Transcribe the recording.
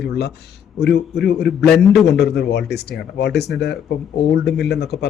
ഒരു ഒരു ഒരു ബ്ലെൻഡ് കൊണ്ടുവരുന്ന ഒരു വാൾട്ട് ഡിസ്നിയാണ്. വാൾട്ട് ഡിസ്നിയുടെ ഇപ്പം ഓൾഡ് മില്ലെന്നൊക്കെ.